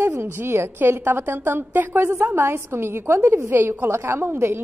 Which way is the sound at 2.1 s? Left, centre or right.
Right.